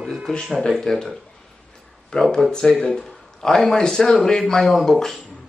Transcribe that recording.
Krishna dictated. Prabhupada said that I myself read my own books.